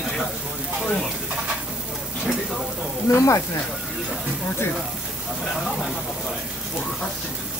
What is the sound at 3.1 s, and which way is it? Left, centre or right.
Speech, left.